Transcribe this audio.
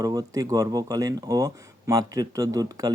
পরবর্তী গর্ভকালীন ও মাতৃত্ব দুধকালীন।